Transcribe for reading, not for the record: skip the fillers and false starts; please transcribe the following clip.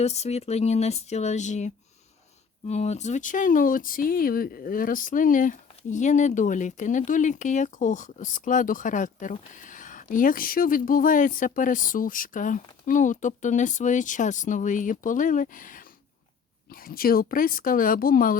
Освітлені на стілажі. От, звичайно, у цієї рослини є недоліки. Недоліки якого складу характеру? Якщо відбувається пересушка, ну, тобто не своєчасно ви її полили, чи оприскали, або мало.